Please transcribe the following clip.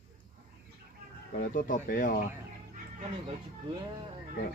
Kom lawv tuaj tos pem os.